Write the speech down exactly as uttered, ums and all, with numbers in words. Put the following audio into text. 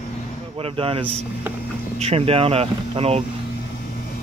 What I've done is trim down a, an old